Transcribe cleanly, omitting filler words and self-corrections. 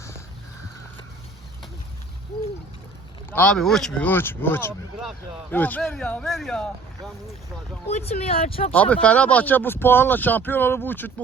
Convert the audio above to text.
Abi uçmuyor, uçmuyor, uçmuyor. Uç. Ver ya, ver ya. Uçmuyor çok. Abi Fenerbahçe bu puanla şampiyon olur, bu uçurtma.